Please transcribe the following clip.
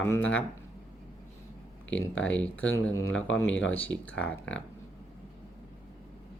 ำนะครับ กินไปครึ่งหนึ่งแล้วก็มีรอยฉีกขาดนะครับ